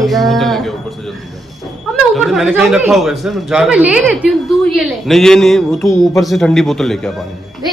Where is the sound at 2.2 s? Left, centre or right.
Centre.